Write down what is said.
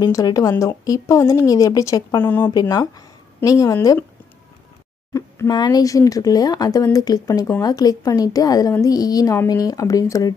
அப்படின்னு சொல்லிட்டு வந்துடும். இப்போ வந்து நீங்கள் இதை எப்படி செக் பண்ணணும் அப்படின்னா, நீங்கள் வந்து மேனேஜின்னு இருக்கு இல்லையா, அதை வந்து கிளிக் பண்ணிக்கோங்க. கிளிக் பண்ணிவிட்டு அதில் வந்து இ நாமினி அப்படின்னு சொல்லிட்டு.